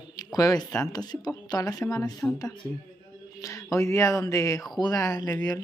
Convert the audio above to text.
Jueves Santo, sí, pues, toda la Semana Santa. Sí. Hoy día donde Judas le dio.